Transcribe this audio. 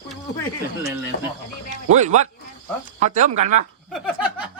เล่นเล่น อุ้ยวัด เขาเติมกันปะ